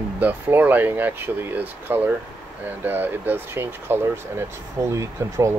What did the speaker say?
The floor lighting actually is color, and it does change colors, and it's fully controllable.